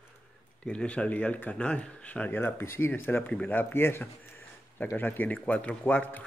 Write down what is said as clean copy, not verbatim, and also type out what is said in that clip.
Tiene salida al canal, salida a la piscina. Esta es la primera pieza. La casa tiene 4 cuartos.